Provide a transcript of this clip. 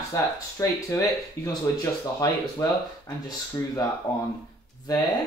That straight to it. You can also adjust the height as well and just screw that on there.